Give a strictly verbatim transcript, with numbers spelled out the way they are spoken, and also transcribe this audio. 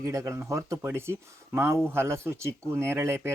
ಗಿಡಗಳನ್ನು ಹೊರತುಪಡಿಸಿ ಮಾವು, ಹಲಸು, ಚಿಕ್ಕು, ನೇರಳೆ, ಪೇರಳೆ.